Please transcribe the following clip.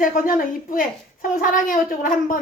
건현은 이쁘게 서로 사랑해요 쪽으로 한번.